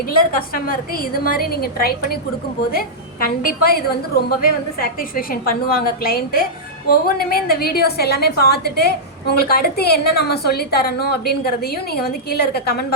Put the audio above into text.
Regular கஸ்டமருக்கு இது மாதிரி நீங்கள் ட்ரை பண்ணி கொடுக்கும்போது கண்டிப்பாக இது வந்து ரொம்பவே வந்து சாட்டிஸ்ஃபேக்ஷன் பண்ணுவாங்க கிளைண்ட்டு. ஒவ்வொன்றுமே இந்த வீடியோஸ் எல்லாமே பார்த்துட்டு உங்களுக்கு அடுத்து என்ன நம்ம சொல்லி தரணும் அப்படிங்கிறதையும் நீங்கள் வந்து கீழே இருக்க கமெண்ட்.